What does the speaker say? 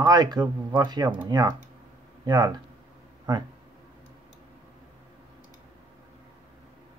Hai că va fi ea bun, ia. Ia-l. Hai.